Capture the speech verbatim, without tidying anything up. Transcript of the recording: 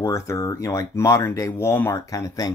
Worth or, you know, like modern day Walmart kind of thing.